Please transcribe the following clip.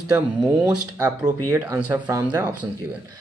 The most appropriate answer from the option given.